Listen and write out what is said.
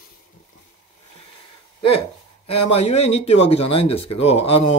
で、まあ、ゆえにっていうわけじゃないんですけど、